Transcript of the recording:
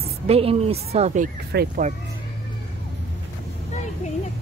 BME Subic Freeport.